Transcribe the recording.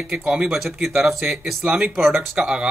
कि कौमी बचत की तरफ से इस्लामिक प्रोडक्ट्स का आगाज।